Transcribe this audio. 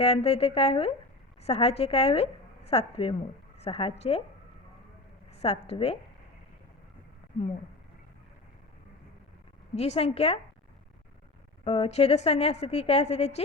त्यानंतर इथे काय होईल? सहाचे काय होईल? सातवे मूळ. सहाचे सातवे मूळ. जी संख्या छेदस्थानी असते ती काय असते त्याची?